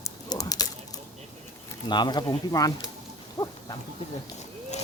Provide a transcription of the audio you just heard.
หนาวไหมครับผมพี่มาน ตามคิดเลย